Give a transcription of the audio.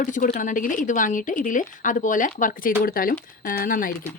ഒട്ടിച്ച് കൊടുക്കണമെന്നുണ്ടെങ്കിൽ ഇത് വാങ്ങിയിട്ട് ഇതിൽ അതുപോലെ വർക്ക് ചെയ്ത് കൊടുത്താലും നന്നായിരിക്കും.